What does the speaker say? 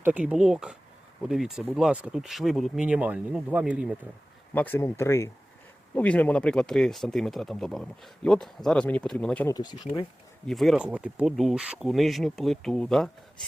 Такий блок. Подивіться, будь ласка, тут шви будуть мінімальні, ну 2 мм, максимум 3. Ну, візьмемо, наприклад, 3 см там додамо. І от зараз мені потрібно натягнути всі шнури і вирахувати подушку, нижню плиту, да?